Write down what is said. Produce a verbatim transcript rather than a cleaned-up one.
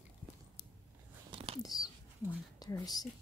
This one thirty-six.